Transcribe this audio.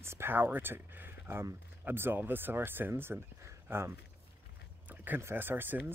power to absolve us of our sins and confess our sins.